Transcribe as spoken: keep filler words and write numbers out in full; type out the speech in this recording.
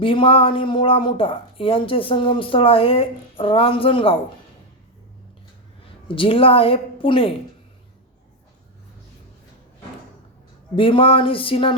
भीमा आणि मुळा मुठा यांचे संगमस्थळ आहे रांजणगाव, जिल्हा आहे पुणे. भीमा आणि सीना.